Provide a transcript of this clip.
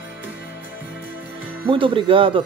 Muito obrigado a